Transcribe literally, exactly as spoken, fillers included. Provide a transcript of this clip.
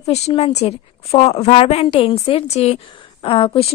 Question বাঞ্চের verb and টেন্সের যে question.